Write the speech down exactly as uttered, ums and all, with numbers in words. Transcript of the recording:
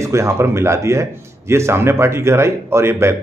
इसको यहाँ पर मिला दिया है। ये सामने पार्ट की गहराई और ये बैक।